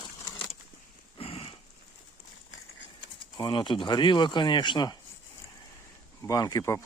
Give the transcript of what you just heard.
Воно тут горіло, конечно. Банки.